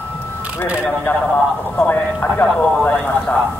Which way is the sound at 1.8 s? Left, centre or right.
Left.